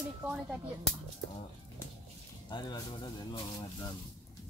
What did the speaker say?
ඕනේ තැටිය. හරි, වැඩ දෙන්නවා මම දාන්න.